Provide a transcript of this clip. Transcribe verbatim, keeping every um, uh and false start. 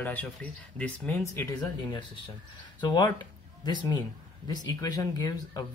Dash of t. This means it is a linear system. So what this mean? This equation gives a